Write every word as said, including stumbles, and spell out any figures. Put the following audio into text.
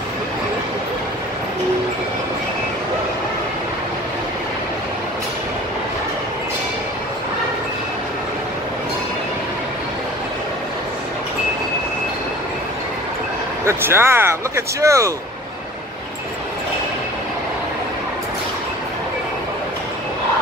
Good job. Look at you.